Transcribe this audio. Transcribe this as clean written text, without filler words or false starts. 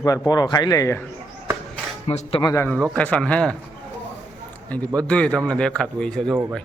એકવાર પોરો ખાઈ લઈએ. મસ્ત મજાનું લોકેશન હે, અહીંથી બધુંય તમને દેખાતું હોય છે. જોવો ભાઈ.